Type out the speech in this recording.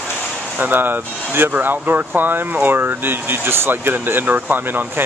And do you ever outdoor climb, or do you just like get into indoor climbing on